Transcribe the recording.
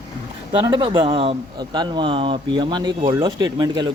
तरणाटे बाब, काल पीएमान एक व्हडलो स्टेटमेंट केलो.